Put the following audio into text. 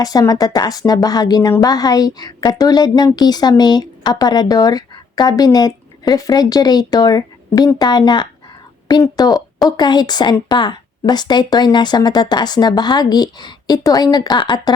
Sa matataas na bahagi ng bahay, katulad ng kisame, aparador, cabinet, refrigerator, bintana, pinto o kahit saan pa. Basta ito ay nasa matataas na bahagi, ito ay nag-a-attract.